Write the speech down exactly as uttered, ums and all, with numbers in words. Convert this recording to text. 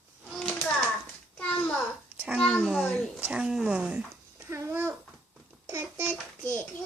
인가, 까모, 창문, 창문. 까모, 닫았지.